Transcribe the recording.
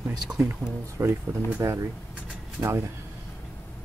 Nice clean holes ready for the new battery. Now we